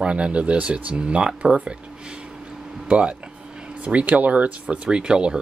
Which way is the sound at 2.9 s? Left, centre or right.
Right.